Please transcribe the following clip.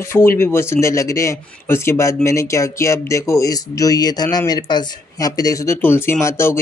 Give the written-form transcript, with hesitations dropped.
फूल भी बहुत सुंदर लग रहे हैं। उसके बाद मैंने क्या किया, अब देखो इस जो ये था ना मेरे पास, यहाँ पे देख सकते हो तुलसी माता हो गई।